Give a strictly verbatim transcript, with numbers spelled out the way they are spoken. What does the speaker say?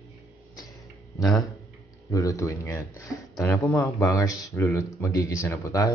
Na lulutuin ngayon. Tara na po mga kabangers, lulut magigisa na po tayo.